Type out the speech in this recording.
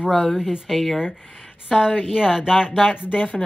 Grow his hair. So yeah, that's definitely.